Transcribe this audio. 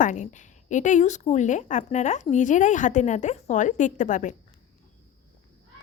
পারেন। এটা ইউজ করলে আপনারা নিজেরাই হাতে নাতে ফল দেখতে পাবেন।